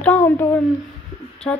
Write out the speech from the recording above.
Home tour.